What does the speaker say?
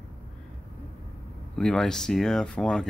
Levi CF1. Okay,